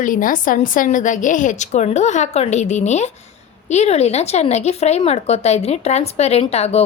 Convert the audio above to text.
ಈರುಳ್ಳಿನ ಸಣ್ಣ ಸಣ್ಣದಾಗೆ ಹೆಚ್ಕೊಂಡು ಹಾಕ್ಕೊಂಡಿದ್ದೀನಿ. ಈರುಳ್ಳಿನ ಚೆನ್ನಾಗಿ ಫ್ರೈ ಮಾಡ್ಕೋತಾ ಇದ್ದೀನಿ, ಟ್ರಾನ್ಸ್ಪರೆಂಟ್ ಆಗೋ.